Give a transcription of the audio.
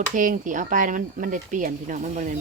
ทเพลงที่เอาไปนะมันได้เปลี่ยนพี่น้องมันบ่แม่น